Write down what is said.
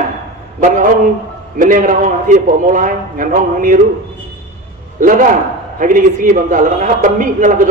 Bad nga ong mynne nga dang ong hangtei hapoh Mawlai, ngan ong hangne ruh. Lada ha kine ki sngi ba mynta lada nga hap ban mih na la ka